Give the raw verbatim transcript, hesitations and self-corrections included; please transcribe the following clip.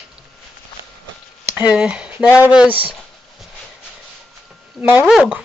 Uh, there is my rug.